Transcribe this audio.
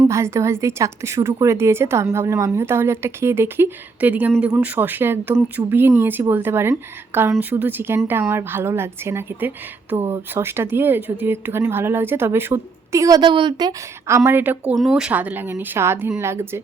ভাজতে ভাজতেই চাকতে শুরু করে দিয়েছে। তো আমি ভাবলাম আমিও তাহলে একটা খেয়ে দেখি। তো এদিকে আমি দেখুন সসে একদম চুবিয়ে নিয়েছি বলতে পারেন, কারণ শুধু চিকেনটা আমার ভালো লাগছে না খেতে। তো সসটা দিয়ে যদিও একটুখানি ভালো লাগছে, তবে সত্যি কথা বলতে আমার এটা কোনো স্বাদ লাগেনি, স্বাদহীন লাগছে।